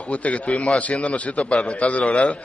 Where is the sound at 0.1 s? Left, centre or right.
Left.